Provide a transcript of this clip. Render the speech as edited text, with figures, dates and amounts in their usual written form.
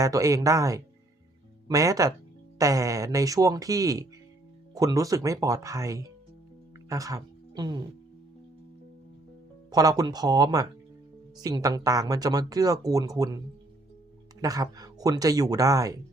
ตัวเองได้ แม้แต่ในช่วงที่ คุณรู้สึกไม่ปลอดภัย นะครับ พอเราคุณพร้อมอ่ะ สิ่งต่างๆมันจะมาเกื้อกูลคุณ นะครับคุณจะอยู่ได้